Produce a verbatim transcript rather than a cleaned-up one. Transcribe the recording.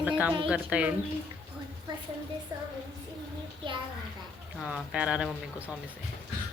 काम करता येईल. बहुत पसंद है स्वामी, इसीलिए प्यार आ रहा है. हाँ, प्यार आ रहा है मम्मी को स्वामी से.